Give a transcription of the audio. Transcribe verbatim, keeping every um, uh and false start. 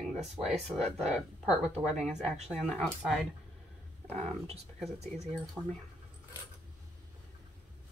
This way so that the part with the webbing is actually on the outside, um, just because it's easier for me.